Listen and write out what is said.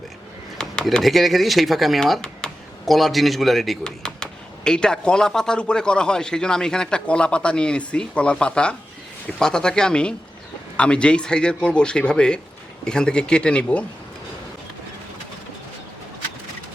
এটা ঢেকে রেখে দিই, সেই ফাঁকে আমি আমার কলার জিনিসগুলো রেডি করি। এইটা কলা পাতার উপরে করা হয়, সেই জন্য আমি এখানে একটা কলা পাতা নিয়ে নিচ্ছি, কলার পাতা। এই পাতাটাকে আমি যেই সাইজের করব সেইভাবে এখান থেকে কেটে নিব।